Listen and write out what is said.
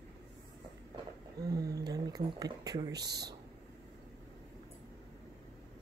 Dami kong pictures.